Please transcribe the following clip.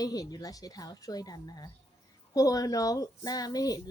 เห็นอยู่แล้วใช้เท้าช่วยดันนะคะ โหน้องหน้าไม่เห็น